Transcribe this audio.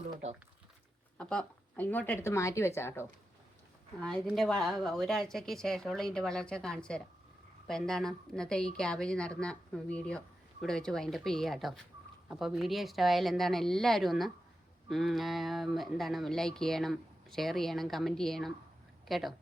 കേട്ടോ. അപ്പോൾ ഇങ്ങോട്ടെടുത്ത് മാറ്റി വെച്ചാ കേട്ടോ. ഇതിന്റെ ഒരാഴ്ചയ്ക്ക് ശേഷമുള്ള ഇതിന്റെ വളർച്ച കാണിച്ചു തരാം. അപ്പോൾ എന്താണ് ഇന്നത്തെ ഈ ക്യാബേജ് നടുന്ന വീഡിയോ ഇവിടെ വെച്ച് വൈൻഡപ്പ് ചെയ്യുക കേട്ടോ. അപ്പോൾ വീഡിയോ ഇഷ്ടമായാൽ എന്താണ് എല്ലാവരും ഒന്ന് എന്താണ് ലൈക്ക് ചെയ്യണം, ഷെയർ ചെയ്യണം, കമൻറ്റ് ചെയ്യണം കേട്ടോ.